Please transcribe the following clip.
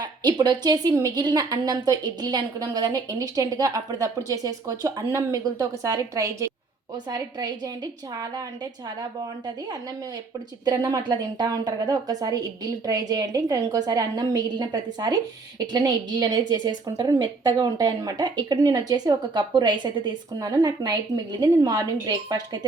ఇప్పుడు వచ్చేసి మిగిలిన అన్నంతో ఇడ్లీలు అనుకున్నాం కదండి, ఇన్స్టెంట్గా అప్పటిదప్పుడు చేసేసుకోవచ్చు. అన్నం మిగులుతో ఒకసారి ట్రై చేయండి, చాలా అంటే చాలా బాగుంటుంది. అన్నం ఎప్పుడు చిత్రాన్నం అట్లా తింటూ ఉంటారు కదా, ఒక్కసారి ఇడ్లీలు ట్రై చేయండి. ఇంకా ఇంకోసారి అన్నం మిగిలిన ప్రతిసారి ఇట్లనే ఇడ్లీలు అనేది చేసేసుకుంటారు, మెత్తగా ఉంటాయి అన్నమాట. ఇక్కడ నేను వచ్చేసి ఒక కప్పు రైస్ అయితే తీసుకున్నాను. నాకు నైట్ మిగిలింది, నేను మార్నింగ్ బ్రేక్ఫాస్ట్కి అయితే.